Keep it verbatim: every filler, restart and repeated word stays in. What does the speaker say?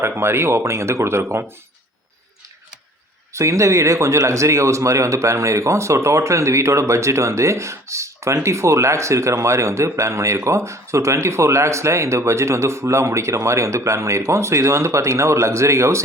மாதிரி ஓப்பனிங் வந்து கொடுத்துருக்கோம். ஸோ இந்த வீடு கொஞ்சம் லக்ஸரி ஹவுஸ் மாதிரி வந்து பிளான் பண்ணியிருக்கோம். ஸோ டோட்டல் இந்த வீட்டோட பட்ஜெட் வந்து டுவெண்ட்டி ஃபோர் லேக்ஸ் இருக்கிற மாதிரி வந்து பிளான் பண்ணியிருக்கோம். So twenty four லேக்ஸில் இந்த பட்ஜெட் வந்து ஃபுல்லாக முடிக்கிற மாதிரி வந்து பிளான் பண்ணியிருக்கோம். ஸோ இது வந்து பார்த்திங்கன்னா ஒரு லக்ஸரி ஹவுஸ்.